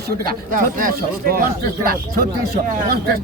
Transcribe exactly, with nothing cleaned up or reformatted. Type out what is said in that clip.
টাকা, ছত্রিশশো পঞ্চাশ টাকা, ছত্রিশশো পঞ্চাশ।